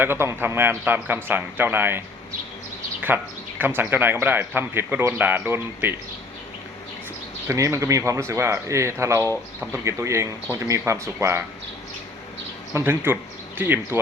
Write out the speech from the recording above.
แล้วก็ต้องทำงานตามคำสั่งเจ้านาย ขัดคำสั่งเจ้านายก็ไม่ได้ทำผิดก็โดนด่าโดนติ ทีนี้มันก็มีความรู้สึกว่า เอ๊ะถ้าเราทำธุรกิจตัวเองคงจะมีความสุขกว่า มันถึงจุดที่อิ่มตัว